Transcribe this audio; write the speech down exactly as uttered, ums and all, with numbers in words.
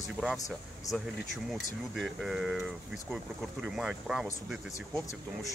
Розібрався взагалі, чому ці люди е, в військовій прокуратурі мають право судити цих хлопців, тому що.